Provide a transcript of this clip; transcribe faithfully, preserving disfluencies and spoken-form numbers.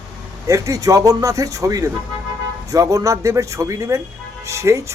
একটি জগন্নাথের ছবি নেবেন, জগন্নাথ দেবের ছবি নেবেন, সেই।